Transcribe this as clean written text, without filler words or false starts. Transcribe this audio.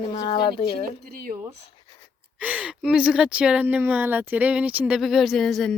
Annem ağlatıyor. Kilittiriyor. Müzik açıyor, annemi ağlatıyor. Evin içinde bir görseniz anne.